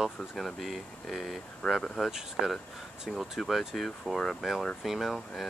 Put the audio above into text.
Is going to be a rabbit hutch. It's got a single 2x2 for a male or female, and